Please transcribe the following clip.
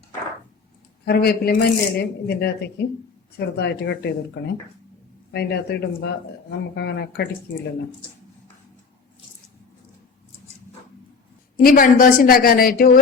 കറിവേപ്പിലയും മല്ലിയിലയും ഇതിന്റെ അകത്തേക്ക് ചെറുതായിട്ട് കട്ട് ചെയ്ത് കൊടുക്കണേ. അപ്പം അതിന്റെ അകത്ത് ഇടുമ്പോൾ നമുക്കങ്ങനെ കടിക്കൂലല്ലോ. ഇനി ബൺ ദോശ ഉണ്ടാക്കാനായിട്ട്